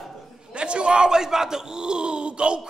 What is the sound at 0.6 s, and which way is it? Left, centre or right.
Speech, right.